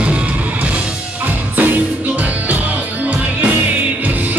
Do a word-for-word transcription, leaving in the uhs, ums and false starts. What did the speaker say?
Один глоток моей души.